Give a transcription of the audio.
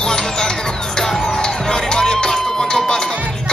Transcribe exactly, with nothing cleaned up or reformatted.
Quando tanto non più stanco, io rimani e basto quanto basta per.